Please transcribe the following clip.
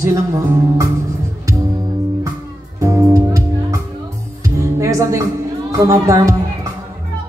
Lang mo. There's something from Up Dharma.